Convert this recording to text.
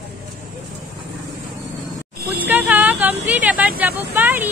ফুচকা খাওয়া কমপ্লিট, এবার যাবো বাড়ি।